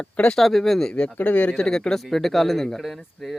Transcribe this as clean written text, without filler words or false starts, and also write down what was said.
అక్కడే స్టాప్ అయిపోయింది. ఎక్కడ వేరే చెట్టుకి ఎక్కడ స్ప్రెడ్ కాలేదు ఇంకా. ఎక్కడైనా స్ప్రే.